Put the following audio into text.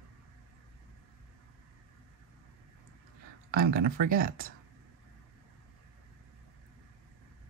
I'm going to forget.